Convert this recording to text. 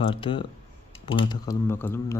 Kartı buna takalım bakalım.